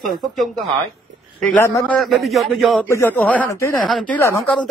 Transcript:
Phường Phước Trung tôi hỏi. Thì làm bây giờ tôi hỏi hai đồng chí này, hai đồng chí làm không có.